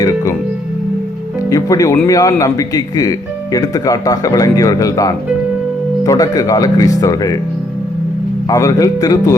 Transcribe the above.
இருக்கும். இப்படி உண்மையான நம்பிக்கைக்கு எடுத்துக்காட்டாக விளங்கியவர்கள்தான் தொடக்க கால கிறிஸ்தவர்கள். அவர்கள்.